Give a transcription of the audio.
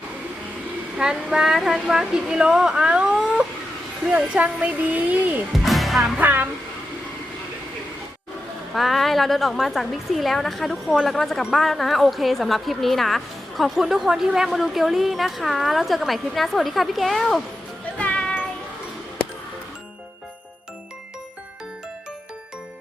ธันวาธันวากี่กิโล เอาเครื่องช่างไม่ดี พามพาม ไปเราเดินออกมาจากบิ๊กซีแล้วนะคะ ทุกคนเรากำลังจะกลับบ้านแล้วนะ โอเคสำหรับคลิปนี้นะ ขอบคุณทุกคนที่แวะมาดูเกลลี่นะคะ แล้วเจอกันใหม่คลิปหน้า สวัสดีค่ะพี่เกล บ๊ายบาย